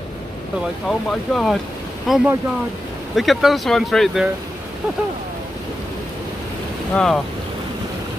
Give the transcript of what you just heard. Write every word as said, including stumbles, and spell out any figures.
They're like, oh my god, oh my god. Look at those ones right there. Oh.